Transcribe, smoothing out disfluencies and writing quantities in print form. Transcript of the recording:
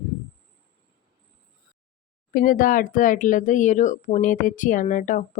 പിന്നെ ഇതാ അടുത്തതായിട്ടുള്ളത് ഈ ഒരു പൂനെ തെച്ചിയാണ് കേട്ടോ.